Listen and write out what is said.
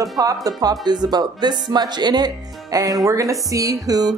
The pop is about this much in it, and we're gonna see who